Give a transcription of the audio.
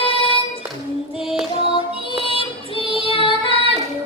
잠들어 있지 않아요.